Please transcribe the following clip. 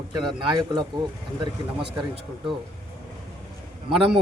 ముఖ్య నాయకులకు అందరికీ నమస్కరించుకుంటూ మనము.